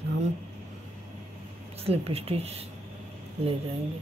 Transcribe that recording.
हम slip stitch ले जाएंगे।